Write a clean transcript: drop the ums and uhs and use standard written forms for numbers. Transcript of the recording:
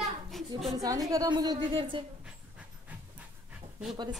ये परेशान ही कर रहा मुझे उतनी देर से, मुझे परेशान।